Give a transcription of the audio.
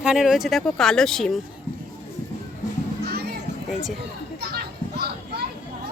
এখানে রয়েছে দেখো কালো শিম, এই যে।